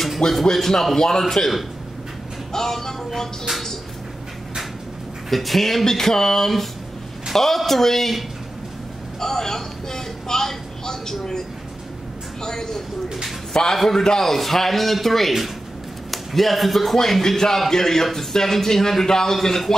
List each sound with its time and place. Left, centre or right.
0.3 s speech: centre
2.5 s speech: centre
5.3 s speech: centre
9.2 s a woman's voice: centre
12.4 s a man's voice: centre